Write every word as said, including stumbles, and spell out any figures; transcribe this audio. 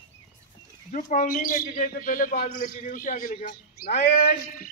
जो पाँव नहीं लेके गए थे पहले, बाद में लेके गए, उसे आगे लेके। नाइन।